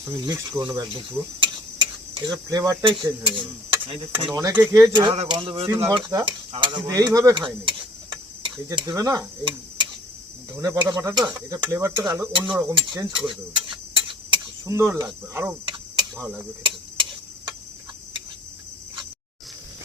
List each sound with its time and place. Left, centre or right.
0.3 s speech: centre
4.3 s speech: centre
5.6 s speech: centre
12.7 s speech: centre
13.2 s clock: right
14.6 s speech: centre
16.6 s tick-tock: right